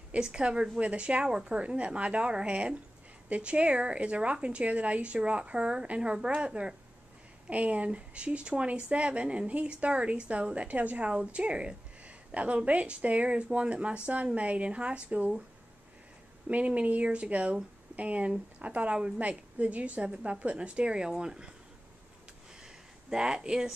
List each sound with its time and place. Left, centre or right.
0.2 s a woman's voice: right
16.4 s a woman's voice: right; by 21.5 s centre
22.6 s a sound: centre